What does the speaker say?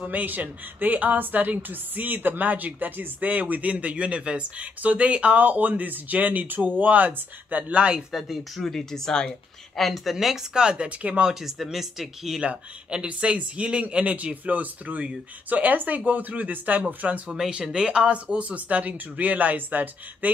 They are starting to see the magic that is there within the universe. So they are on this journey towards that life that they truly desire. And the next card that came out is the Mystic Healer, and it says healing energy flows through you. So as they go through this time of transformation, they are also starting to realize that they